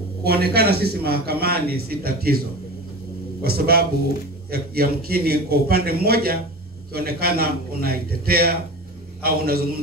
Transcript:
Kuonekana sisi mahakamani si tatizo, kwa sababu yamkini kwa upande mmoja ukionekana unaitetea au unazungumza.